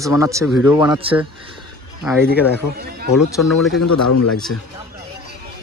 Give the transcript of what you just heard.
বানাচ্ছে, ভিডিও বানাচ্ছে। আর এইদিকে দেখো হলুদ চন্দ্রমল্লিকা কিন্তু দারুণ লাগছে।